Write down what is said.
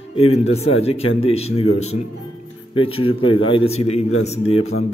Evinde sadece kendi eşini görsün ve çocuklarıyla, ailesiyle ilgilensin diye yapılan.